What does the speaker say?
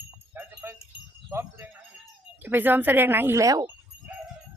จะไปซ้อมแสดงหนังอีกแล้ว